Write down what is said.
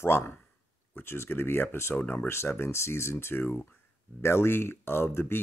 From, which is going to be episode number 7, season 2, Belly of the Beast.